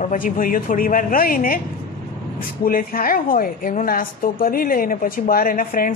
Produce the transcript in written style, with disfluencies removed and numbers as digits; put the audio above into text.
પણ પછી ભાઈઓ થોડી વાર રહીને સ્કૂલેથી આવ્યો હોય, એનો નાસ્તો કરી લે ને પછી બહાર એના ફ્રેન્ડ.